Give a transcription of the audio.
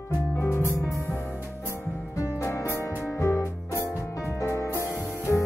(no speech)